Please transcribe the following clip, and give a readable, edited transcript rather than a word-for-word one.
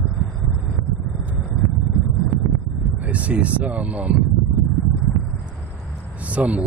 I see some